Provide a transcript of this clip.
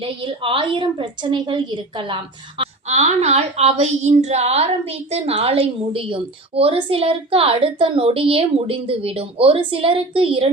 இடையில் ஆயிரம் பிரச்சனைகள் இருக்கலாம். ஆனால் அவை இன்று ஆரம்பித்து நாளை முடியும். ஒரு சிலருக்கு அடுத்த நொடியே முடிந்துவிடும். ஒரு சிலருக்கு 2.